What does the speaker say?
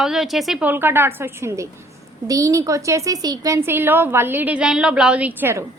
Blouse వచ్చేసి polka dots వచ్చింది. దీనికి వచ్చేసి సీక్వెన్సీలో వల్లి డిజైన్లో బ్లౌజ్ ఇచ్చారు.